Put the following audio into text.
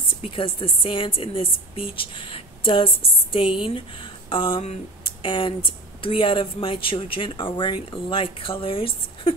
Because the sand in this beach does stain, and 3 out of my children are wearing light colors.